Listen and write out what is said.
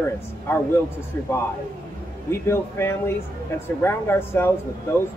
Our will to survive. We build families and surround ourselves with those.